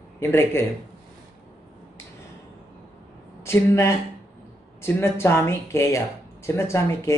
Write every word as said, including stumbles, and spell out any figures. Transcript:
இன்றைக்கு சின்ன Chinnasamy KR Chinnasamy K.